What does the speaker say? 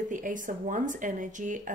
The Ace of Wands energy.